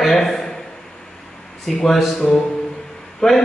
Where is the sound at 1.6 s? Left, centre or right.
Centre.